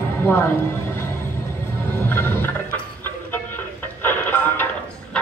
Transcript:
1.